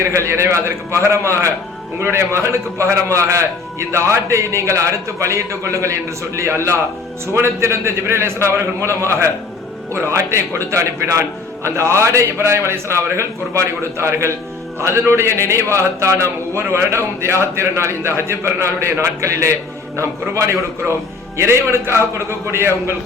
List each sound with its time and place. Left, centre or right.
0.0 s a man's voice: right
2.0 s a man's voice: right